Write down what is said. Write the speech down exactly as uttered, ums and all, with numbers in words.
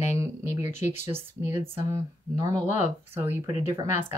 And maybe your cheeks just needed some normal love, so you put a different mask on.